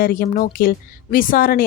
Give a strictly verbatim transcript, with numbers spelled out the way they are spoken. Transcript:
அறியும் நோக்கில் விசாரணை.